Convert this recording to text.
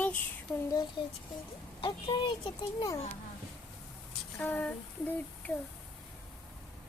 অনেক সুন্দর হয়েছে কিন্তু। একটা রয়েছে, তাই না? দুটো।